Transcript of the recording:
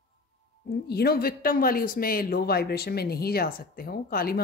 You know victim वाली उसमें low vibration में नहीं जा सकते हो। काली माँ।